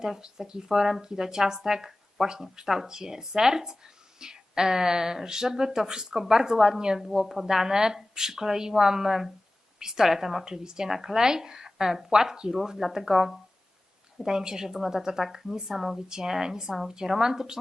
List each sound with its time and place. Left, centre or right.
0.0 s speech: centre